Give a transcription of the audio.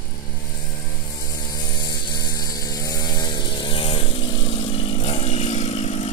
(no speech)